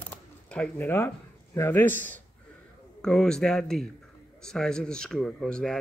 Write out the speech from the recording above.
Tighten it up. Now this goes that deep. Size of the screw, it goes that